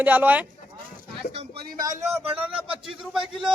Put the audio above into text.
आलो आहे. कंपनी में आलो, बनाना 25 रुपए किलो.